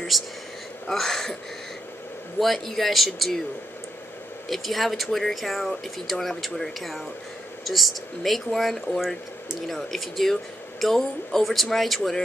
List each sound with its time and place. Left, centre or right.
0.8 s speech: centre
2.4 s speech: centre
4.5 s speech: centre